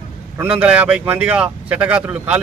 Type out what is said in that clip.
250 మందిగా క్షతగాత్రులు కాలు.